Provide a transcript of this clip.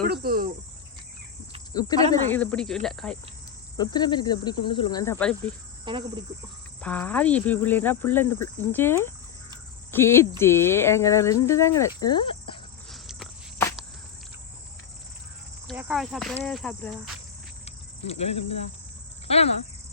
பிடிக்கும். எத்தனை பேருக்கு இது பிடிக்கும்? இல்லை காய் எத்தனை பேருக்கு இதை பிடிக்கும்னு சொல்லுங்க. இந்த பாரு எப்படி. எனக்கு பிடிக்கும். பாதி எப்படி பிள்ளைன்னா புள்ள இந்த புள்ள இங்கே கேது எங்க ரெண்டு தான் கிடக்கு. கொய்யாக்காய் சாப்பிட்றதா சாப்பிட்றதா? எனக்கு ரெண்டு தான் வேணாமா?